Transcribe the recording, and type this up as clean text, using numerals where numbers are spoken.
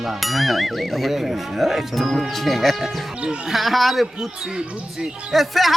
হ্যাঁ, বুঝছি। আরে বুঝছি বুঝছি। এ।